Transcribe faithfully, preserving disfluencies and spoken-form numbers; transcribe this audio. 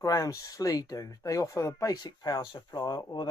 Graham Slee do. They offer the basic power supply, or